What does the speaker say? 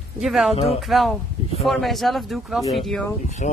Jawel, doe ik wel. Voor mijzelf doe ik wel video.